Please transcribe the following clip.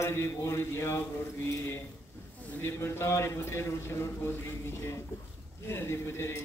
De boli, diavol, orbire, îndepărtare puterilor celor potrivnice, plină de putere.